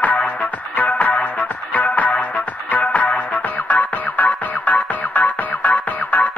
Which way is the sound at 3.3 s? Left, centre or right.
Left.